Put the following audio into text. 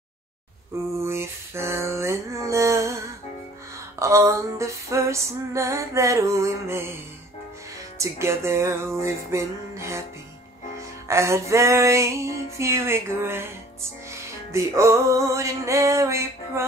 We fell in love on the first night that we met. Together we've been happy. I had very few regrets. The ordinary.